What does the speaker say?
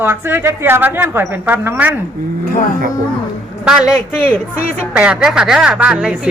ออกซื้อจักเทียว่าเฮือนข่อยเป็นปั๊มน้ำมัน ครับผม บ้านเลขที่ 48เด้อค่ะเด้อบ้านเลขที่